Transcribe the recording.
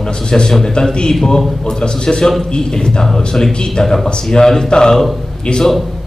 Una asociación de tal tipo, otra asociación y el Estado. Eso le quita capacidad al Estado y eso